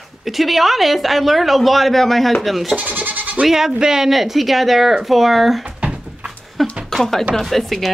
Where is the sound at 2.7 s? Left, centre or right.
Right.